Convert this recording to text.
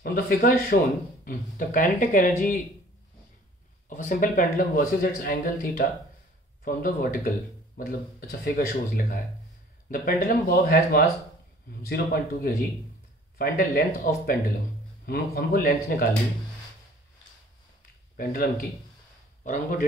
From the figure shown, the kinetic energy of a simple pendulum versus its angle theta from the vertical, मतलब अच्छा figure shows लिखा है। The pendulum bob has mass 0.2 kg. Find the length of pendulum. हमको length निकालनी है pendulum की और हमको।